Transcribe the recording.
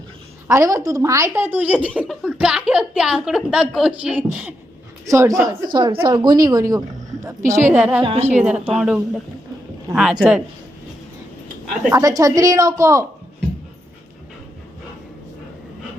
अरे मग तू माहित आहे तुझे ते काय ते आकडून दाखवशील. सोड सोड सोड सोड, गुन्ही गुन्ही गो. पिशवी धरा, पिशवी धरा, तोंड उघड. हा चल, आता छत्री नको.